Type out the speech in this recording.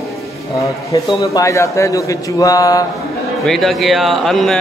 खेतों में पाए जाते हैं, जो कि चूहा, मेढक या अन्य।